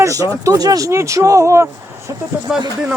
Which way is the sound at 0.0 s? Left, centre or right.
Right.